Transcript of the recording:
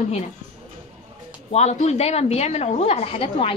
هنا، وعلى طول دايما بيعمل عروض على حاجات معينة.